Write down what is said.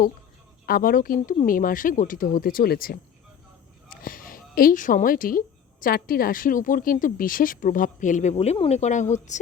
আবারও কিন্তু মে মাসে গঠিত হতে চলেছে। এই সময়টি চারটি রাশির উপর কিন্তু বিশেষ প্রভাব ফেলবে বলে মনে করা হচ্ছে।